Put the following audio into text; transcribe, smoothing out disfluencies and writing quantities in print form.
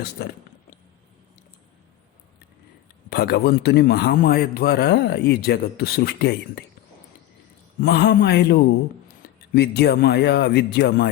చేస్తారు. భగవంతుని మహామాయ ద్వారా ఈ జగత్తు సృష్టి అయింది. మహామాయలో విద్యామాయ, అవిద్యామాయ.